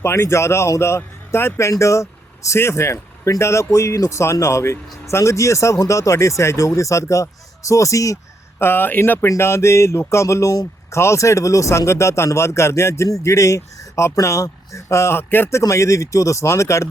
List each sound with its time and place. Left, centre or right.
0.0 s speech: left
8.5 s speech: left